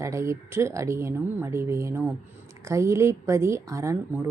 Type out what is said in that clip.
தடையிற்று அடியேனும் மடிவேனோ. கயிலைப்பதி அரன்.